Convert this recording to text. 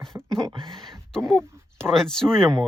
Ну, тому працюємо.